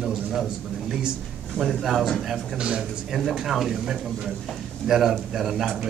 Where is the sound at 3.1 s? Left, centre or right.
Centre.